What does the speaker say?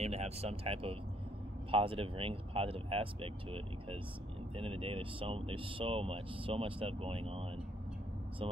To have some type of positive ring, positive aspect to it, because at the end of the day, there's so much stuff going on, so